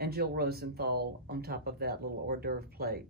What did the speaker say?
And Jill Rosenthal on top of that little hors d'oeuvre plate.